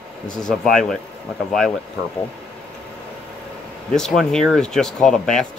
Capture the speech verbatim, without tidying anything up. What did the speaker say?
This is a violet, like a violet purple. This one here is just called a bath.